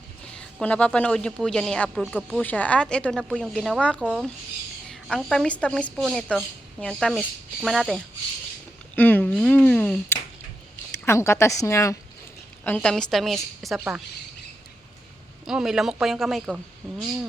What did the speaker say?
Kung napapanood nyo po dyan, i-upload ko po siya. At ito na po yung ginawa ko. Ang tamis-tamis po nito. Yan, tamis. Tikman natin. Ang katas niya. Ang tamis-tamis. Isa pa. Oh, may lamok pa yung kamay ko.